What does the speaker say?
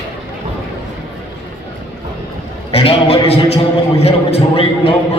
And now, ladies and gentlemen, we head over to ring number